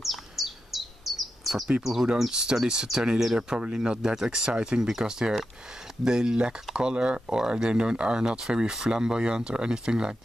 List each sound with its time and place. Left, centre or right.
0.0 s chirp: centre
2.1 s speech: centre